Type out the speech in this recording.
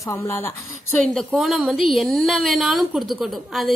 Formula தான். So இந்த கோணம் வந்து என்ன வேணாலும் கொடுத்துக்கட்டும், அது.